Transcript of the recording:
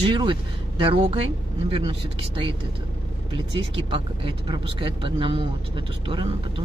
Дорогой, наверное, все-таки стоит этот полицейский, это пропускает по одному вот в эту сторону, потом.